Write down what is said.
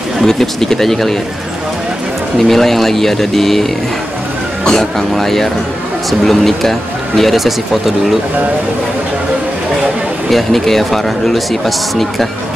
Gue klip sedikit aja kali ya. Ini Mila yang lagi ada di belakang layar sebelum nikah. Dia ada sesi foto dulu. Ya, ini kayak Farah dulu sih pas nikah.